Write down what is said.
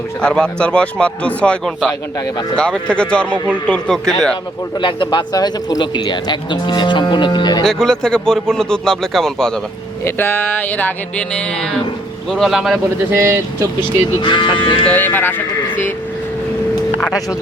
আর বাচ্চার বয়স মাত্র 6 ঘন্টা। 6 ঘন্টা আগে বাচ্চা। গাভীর থেকে জন্ম ফুল টুল তো ক্লিয়ার। ফুল টুল একদম বাচ্চা হয়েছে, ফুলও ক্লিয়ার, একদম ক্লিয়ার, সম্পূর্ণ ক্লিয়ার। এগুলো থেকে পরিপূর্ণ দুধ নামলে কেমন পাওয়া যাবে? এটা এর আগের বিয়ে গরুওয়ালা আমার বলে দিয়েছে 24 কেজি দুধ ছাড়ছে, তো এবার আশা করতেছি 28।